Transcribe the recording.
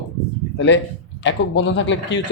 তাহলে একক বন্ধন থাকলে কি?